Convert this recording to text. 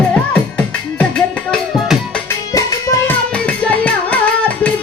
দেহের কালমা দেখবো আমি চাইয়া।